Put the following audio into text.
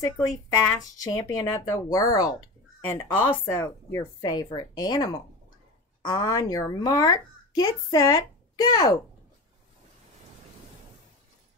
Fast champion of the world, and also your favorite animal. On your mark, get set, go!